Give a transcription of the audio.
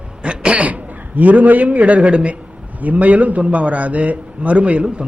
இருமையும் இடர்கெடுமே, இம்மையிலும் துன்பம் வராது, மறுமையிலும் துன்பம்.